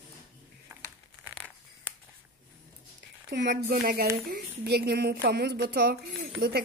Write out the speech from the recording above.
Tu McGonagall biegnie mu pomóc, bo tak.